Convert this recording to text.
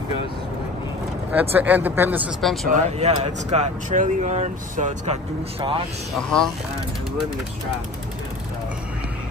Goes really neat. That's an independent suspension, right? Yeah, it's got trailing arms, so it's got dual shocks. And aluminum strap too, so.